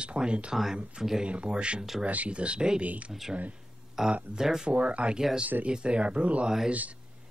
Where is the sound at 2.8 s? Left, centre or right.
Right.